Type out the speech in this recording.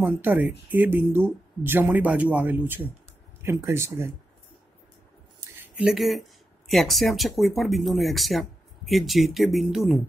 અંતરે એ બિંદુ જમણી બાજુ આવેલું છે એમ કહી શકાય. એટલે કે એક્સયામ છે, કોઈ પણ બિંદુનો એક્સયામ એ જે તે બિંદુનું.